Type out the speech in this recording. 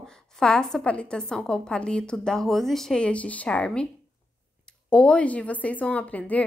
Faço a palitação com o palito da Rose Cheias de Charme. Hoje vocês vão aprender.